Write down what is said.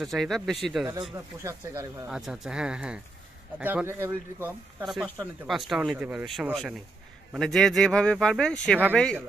চাহিদা বেশিটা যাচ্ছে। তাহলে আপনার পোষাচ্ছে গাড়ি ভাড়া। আচ্ছা আচ্ছা, হ্যাঁ হ্যাঁ। আর যার এবিলিটি কম তারা পাঁচটা নিতে পারবে। পাঁচটাও নিতে পারবে, সমস্যা নেই। মানে যে যেভাবে পারবে সেভাবেই। ইনশাল্লাহ।